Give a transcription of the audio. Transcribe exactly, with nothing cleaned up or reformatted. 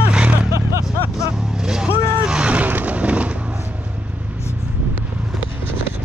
Kom igjen!